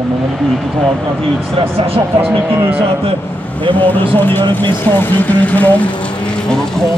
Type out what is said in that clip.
Kommer väl gå ut och ta alternativet. Stressar så pass mycket nu så att Emanuelsson gör ett misstag, flyter ut för långt. Och då kommer